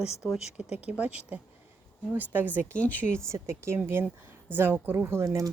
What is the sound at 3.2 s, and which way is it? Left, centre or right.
Speech, right.